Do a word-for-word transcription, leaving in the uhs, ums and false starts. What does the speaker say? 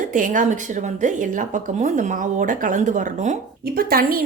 தேங்காய் மிக்சர் வந்து எல்லா பக்கமும் இந்த மாவோட கலந்து வரணும். இப்போ தண்ணி.